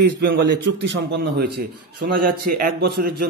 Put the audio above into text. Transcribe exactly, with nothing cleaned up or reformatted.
ইস্টবেঙ্গলের চুক্তি সম্পন্ন হয়েছে। শোনা যাচ্ছে এক বছরের জন্য।